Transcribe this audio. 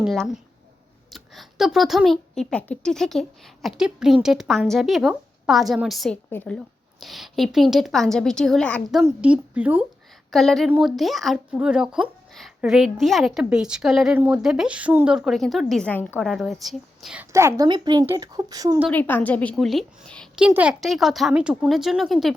কিনলাম। তো প্রথমেই এই প্যাকেটটি থেকে একটি প্রিন্টেড পাঞ্জাবি এবং পাজামার সেট বেরোলো। এই প্রিন্টেড পাঞ্জাবিটি হলো একদম ডিপ ব্লু কালারের মধ্যে আর পুরো রকম রেড দিয়ে আর একটা বেজ কালারের মধ্যে বেশ সুন্দর করে কিন্তু ডিজাইন করা রয়েছে। তো একদমই প্রিন্টেড, খুব সুন্দর এই পাঞ্জাবিগুলি। কিন্তু একটাই কথা, আমি টুকুনের জন্য কিন্তু এই